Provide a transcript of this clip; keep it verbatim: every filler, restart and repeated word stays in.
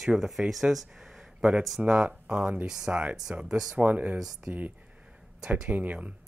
Two of the faces, but it's not on the side. So this one is the titanium.